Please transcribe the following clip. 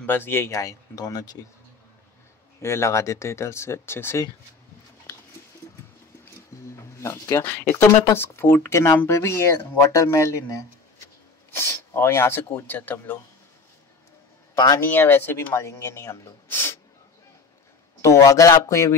बस यही आए दोनों चीज़। ये लगा देते इधर से अच्छे से। लग गया। एक तो मेरे पास फूड के नाम पे भी ये वाटरमेलन है, और यहाँ से कूद जाते हम लोग। पानी है वैसे भी मरेंगे नहीं हम लोग। तो अगर आपको ये।